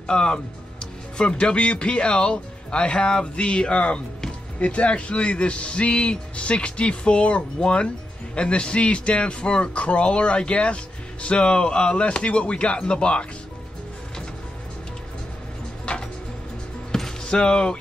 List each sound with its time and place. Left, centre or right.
0.0 s speech: left
15.9 s a sound: left
17.2 s speech: left